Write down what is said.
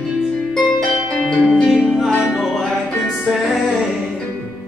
Here I know I can stand.